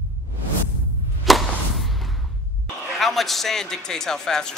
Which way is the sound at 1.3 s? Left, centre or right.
Centre.